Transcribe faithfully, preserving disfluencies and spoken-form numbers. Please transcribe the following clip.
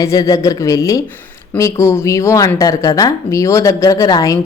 Manager దగ్గరికి వెళ్ళి మీకు వివో అంటారు కదా, వివో దగ్గరకు రాయించు.